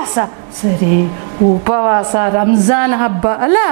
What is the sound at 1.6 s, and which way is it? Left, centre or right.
Speech, right.